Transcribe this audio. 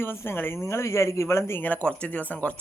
ദിവസങ്ങളിൽ നിങ്ങൾ വിചാരിക്കും ഇവളെന്ത് ഇങ്ങനെ കുറച്ച് ദിവസം കുറച്ച്.